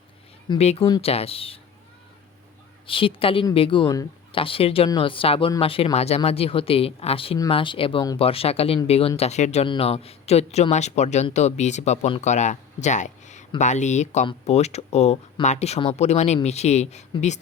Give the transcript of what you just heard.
বেগুন চাষ। শীতকালীন বেগুন চাষের জন্য শ্রাবণ মাসের মাঝামাঝি হতে আশ্বিন মাস এবং বর্ষাকালীন বেগুন চাষের জন্য চৈত্র মাস পর্যন্ত বীজ বপন করা যায়। বালি, কম্পোস্ট ও মাটি সমপরিমাণে মিশিয়ে বীজ।